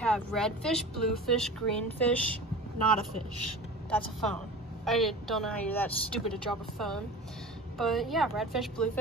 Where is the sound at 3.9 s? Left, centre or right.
Centre.